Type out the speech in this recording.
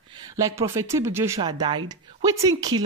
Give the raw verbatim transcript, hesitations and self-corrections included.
Like Prophet T B Joshua died, wetin kill.